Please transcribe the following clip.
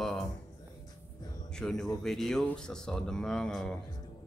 J'ai une nouvelle vidéo, ça sort demain.